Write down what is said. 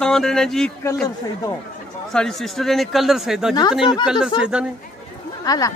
رہنے جی کلر سیداں۔ ساڑی سسٹر رہنی کلر سیداں، جتنے بھی کلر سیداں نے۔